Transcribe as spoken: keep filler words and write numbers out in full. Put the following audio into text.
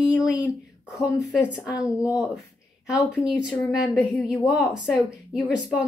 Healing, comfort and love, helping you to remember who you are. So you respond.